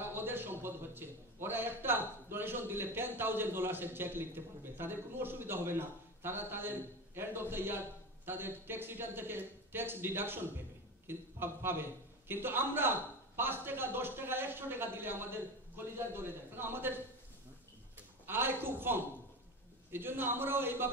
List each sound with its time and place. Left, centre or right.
0.0 s a man's voice: right
18.2 s a man's voice: right